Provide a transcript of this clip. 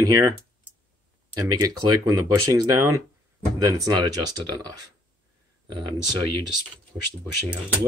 Here and make it click when the bushing's down, then it's not adjusted enough. So you just push the bushing out of the